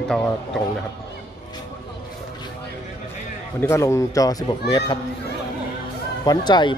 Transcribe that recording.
ต่อตรงนะครับ วันนี้ก็ลงจอ 16 เมตรครับ ขวัญใจ